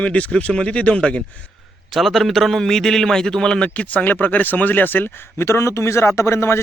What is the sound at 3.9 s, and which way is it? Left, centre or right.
Speech, left.